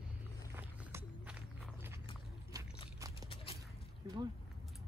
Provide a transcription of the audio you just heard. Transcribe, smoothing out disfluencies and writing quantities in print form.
Keep going.